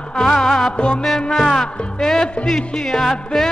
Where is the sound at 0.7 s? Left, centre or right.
Left.